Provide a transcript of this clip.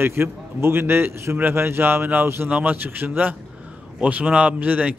Bugün de Sümbül Efendi Camii'nin avlusu namaz çıkışında Osman abimize denk